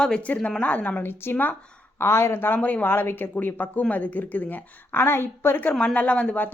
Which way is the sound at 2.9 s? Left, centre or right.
Left.